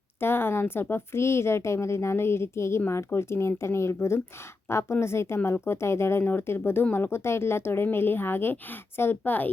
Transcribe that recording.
ನಾನು ಸ್ವಲ್ಪ ಫ್ರೀ ಇರೋ ಟೈಮಲ್ಲಿ ನಾನು ಈ ರೀತಿಯಾಗಿ ಮಾಡ್ಕೊಳ್ತೀನಿ ಅಂತಲೇ ಹೇಳ್ಬೋದು. ಪಾಪುನೂ ಸಹಿತ ಮಲ್ಕೋತಾ ಇದ್ದಾಳೆ, ನೋಡ್ತಿರ್ಬೋದು. ಮಲ್ಕೋತಾ ಇಲ್ಲ ತೊಡೆ ಮೇಲೆ, ಹಾಗೆ ಸ್ವಲ್ಪ.